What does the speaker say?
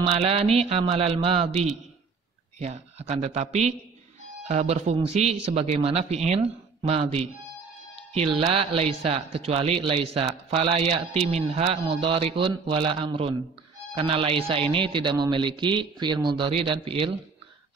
Amalani amalal madhi. Ya, akan tetapi berfungsi sebagaimana fi'il madhi. Illa laisa, kecuali laisa. Fala ya'ti minha mudhari'un wala amrun. Karena laisa ini tidak memiliki fi'il mudhari dan fi'il.